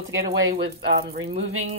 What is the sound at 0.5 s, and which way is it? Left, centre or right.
Speech, right.